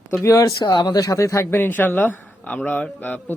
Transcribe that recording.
তো ভিউয়ার্স, আমাদের সাথেই থাকবেন ইনশাআল্লাহ। আমরা।